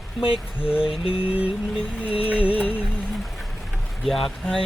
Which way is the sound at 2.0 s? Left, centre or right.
Centre.